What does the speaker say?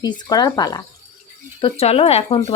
Piece করার পালা। তো চলো এখন।